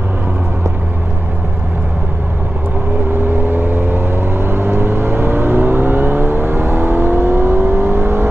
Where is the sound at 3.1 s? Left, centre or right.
Right.